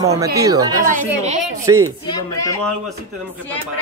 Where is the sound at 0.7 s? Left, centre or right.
Right.